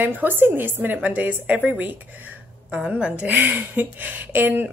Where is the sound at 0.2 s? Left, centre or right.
Right.